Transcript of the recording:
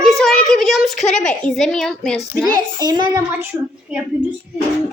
Bir sonraki videomuz körebe. İzlemeyi unutmuyorsunuz. Bir de Eymen'le maç yapıyoruz.